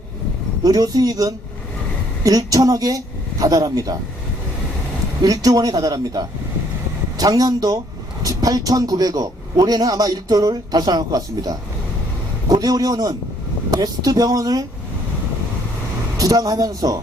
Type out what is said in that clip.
의료 수익은 1천억에 다달합니다. 1조 원에 다달합니다. 작년도 8,900억, 올해는 아마 1조를 달성할 것 같습니다. 고대의료원은 베스트 병원을 주장하면서